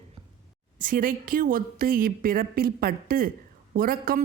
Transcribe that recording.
சிறைக்கு ஒத்து இப்பிறப்பில் பட்டு உறக்கம்.